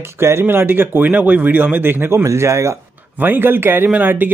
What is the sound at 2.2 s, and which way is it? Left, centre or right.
Speech, right.